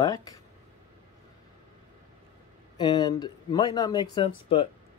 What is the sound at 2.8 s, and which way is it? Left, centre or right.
Speech, centre.